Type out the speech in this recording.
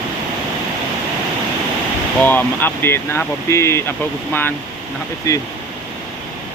ก็มาอัปเดตนะครับผมที่อำเภอกุสุมานนะครับ FC.